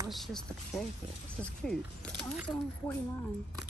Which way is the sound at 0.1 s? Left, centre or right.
Centre.